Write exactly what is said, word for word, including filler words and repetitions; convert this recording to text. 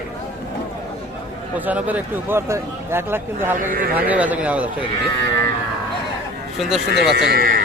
পঁচানব্বইয়ের একটু উপর, অর্থাৎ এক লাখ কিন্তু হালকা কিছু ভাঙে বেচা কিনা হবে দর্শক। এদিকে সুন্দর সুন্দর বাচ্চা কিন্তু।